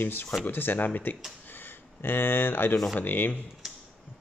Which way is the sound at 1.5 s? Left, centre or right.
Left.